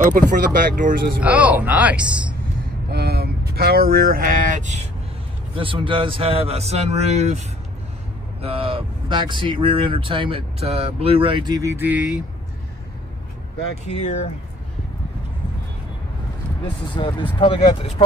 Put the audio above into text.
Open for the back doors as well. Oh, nice. Power rear hatch. This one does have a sunroof, back seat rear entertainment, Blu-ray DVD. Back here, this is it's probably